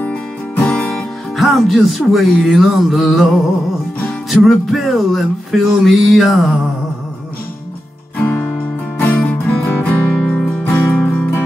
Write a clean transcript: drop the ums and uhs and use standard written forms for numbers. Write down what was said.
I'm just waiting on the Lord to rebuild and fill me up.